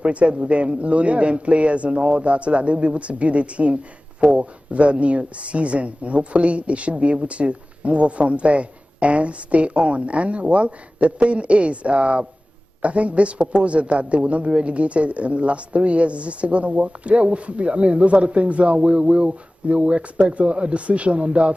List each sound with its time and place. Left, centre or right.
0.0 s a man's voice: right